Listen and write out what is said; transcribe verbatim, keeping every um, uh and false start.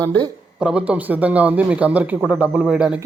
అండి. ప్రభుత్వం సిద్ధంగా ఉంది మీకు అందరికీ కూడా డబ్బులు వేయడానికి.